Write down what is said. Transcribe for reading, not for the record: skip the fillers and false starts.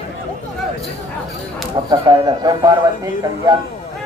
పుచ్చకాయల Shivaparvati Kalyan.